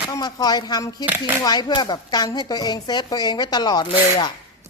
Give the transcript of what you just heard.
ต้องมาคอยทำคลิปทิ้งไว้เพื่อแบบการให้ตัวเอง save ตัวเองไว้ตลอดเลยอะ่ะ